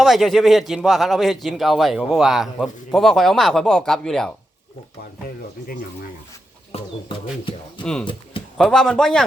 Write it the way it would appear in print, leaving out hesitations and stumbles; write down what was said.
เอาไว้เจ้าสิไปเฮ็ดกินบ่คันเอาไปเฮ็ดกินก็เอาไว้ก็บ่ว่าเพราะว่าข่อยเอามาข่อยบ่เอากลับอยู่แล้ว พวกปานใช้รถมันจะหยังไงอ่ะพวกคุณไปวิ่งเกี่ยว ข่อยว่ามันบ่ยัง